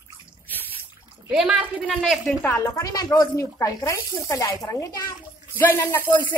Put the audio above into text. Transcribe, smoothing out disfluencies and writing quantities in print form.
बीमार की बिना एक दिन टाल लो करी, मैं रोज न्यू कही करेंगे, फिर कल आई करेंगे यार। जो इन्होंने कोई से।